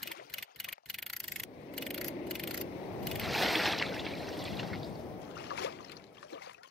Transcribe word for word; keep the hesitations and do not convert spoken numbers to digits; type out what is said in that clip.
(no speech)